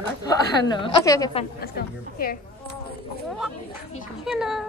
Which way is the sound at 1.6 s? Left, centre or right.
Left.